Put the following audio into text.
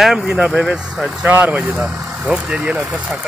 ٹائم تھیندا پئے وے 4 وڄے دا۔ دھپ جیڑھی ہے نا، کسا۔